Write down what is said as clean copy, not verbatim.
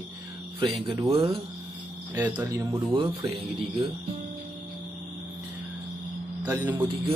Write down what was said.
Fret yang kedua, tali nombor 2, fret yang ketiga. Tali nombor 3.